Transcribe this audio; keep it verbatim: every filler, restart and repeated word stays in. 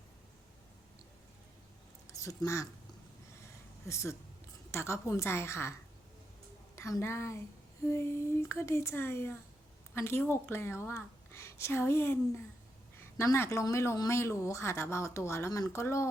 สุดมาก สุดๆแต่ก็ภูมิใจค่ะ ทำได้ เฮ้ย ก็ดีใจอะ วันที่หกแล้วอะ เช้าเย็นอะ น้ำหนักลงไม่ลงไม่รู้ค่ะ แต่เบาตัวแล้วมันก็โล่ง